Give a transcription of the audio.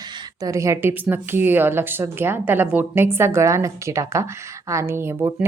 तर ह्या टिप्स नक्की लक्षात घ्या. त्याला बोटनेकचा गळा नक्की टाका आणि बोटनेक.